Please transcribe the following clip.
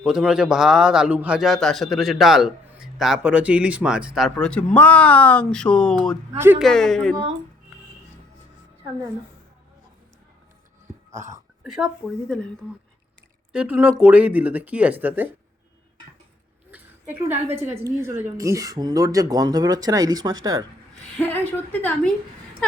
প্রথমে রয়েছে ভাত, আলু ভাজা, তার সাথে রয়েছে ডাল, তারপর রয়েছে ইলিশ মাছ, তারপর হচ্ছে মাংস, চিকেন। সামনে আনো। আহা, সব করে দিতে লাগে তোমাকে। তো একটু না করেই দিলে তো কি আছে তাতে? একটু ডাল বেঁচে গেছে, নিয়ে চলে যাও। কি সুন্দর যে গন্ধ বেরোচ্ছে না ইলিশ মাছটার। হ্যাঁ সত্যি তো, আমি।